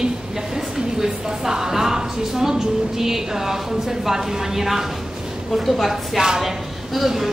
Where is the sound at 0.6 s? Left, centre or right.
Centre.